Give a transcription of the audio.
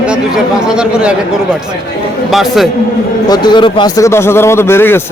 2-4-5 হাজার করে এক এক গরু বাড়ছে। বাড়ছে, প্রতি গরু 5 থেকে 10 হাজারের মতো বেড়ে গেছে।